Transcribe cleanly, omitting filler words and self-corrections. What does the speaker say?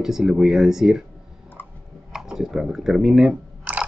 Y le voy a decir, estoy esperando que termine.